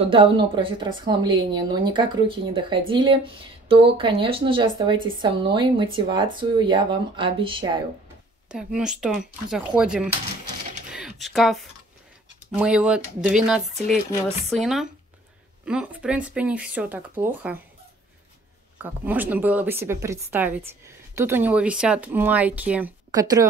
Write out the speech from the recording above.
Давно просит расхламления, но никак руки не доходили, то, конечно же, оставайтесь со мной, мотивацию я вам обещаю. Так, ну что, заходим в шкаф моего 12-летнего сына. Ну, в принципе, не все так плохо, как можно было бы себе представить. Тут у него висят майки, которые